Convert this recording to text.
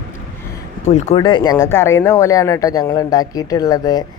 പുൽക്കൂട് ഞങ്ങൾക്ക് അറിയുന്ന പോലെയാണ് കേട്ടോ ഞങ്ങൾ ഉണ്ടാക്കിയിട്ടുള്ളത്.